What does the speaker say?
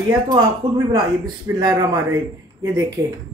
है तो आप खुद भी बनाइए। बिस्मिल्लाहिर्रहमानिर्रहीम। ये देखें।